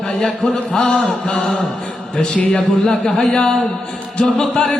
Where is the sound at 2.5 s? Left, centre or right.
Centre.